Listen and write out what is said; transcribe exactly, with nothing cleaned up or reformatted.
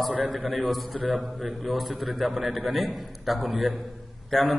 Password या ठिकाणी व्यवस्थित व्यवस्थितरित्या आपण या ठिकाणी टाकून घेऊया. त्यानंतर.